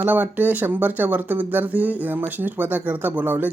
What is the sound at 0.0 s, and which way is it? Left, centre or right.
Speech, right.